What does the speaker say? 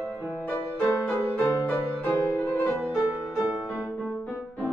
(no speech)